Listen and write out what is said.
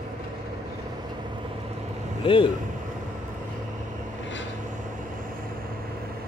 Blue.